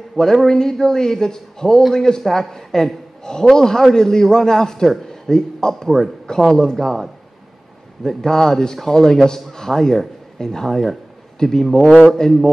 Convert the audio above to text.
Whatever we need to leave that's holding us back, and wholeheartedly run after the upward call of God. That God is calling us higher and higher to be more and more.